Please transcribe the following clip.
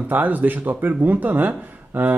Comentários, deixa a tua pergunta, né?